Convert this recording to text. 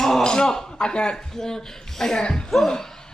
No, I can't. I can't.